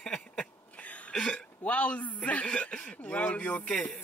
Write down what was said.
Wow. You will be okay.